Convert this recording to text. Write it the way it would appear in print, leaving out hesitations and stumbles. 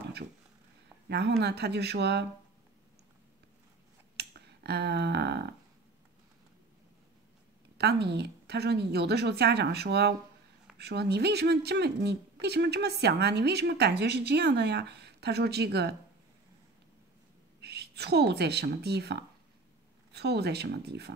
助。然后呢，他就说，他说你有的时候家长说你为什么这么想啊？你为什么感觉是这样的呀？他说这个错误在什么地方？错误在什么地方？